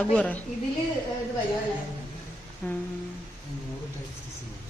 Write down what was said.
പറ. ഇതില് ഇത് വരുമല്ലേ? ആ. 100 types design.